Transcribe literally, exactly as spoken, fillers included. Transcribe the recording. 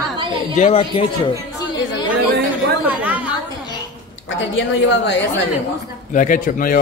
Lleva ketchup. Aquel día no llevaba esa. La ketchup no llevaba.